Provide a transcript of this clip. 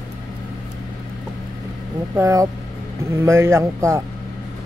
Masarap. May langka.